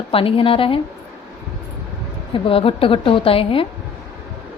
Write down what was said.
पाणी घेणार आहे. हे बघा, घट्ट घट्ट होत आहे हे.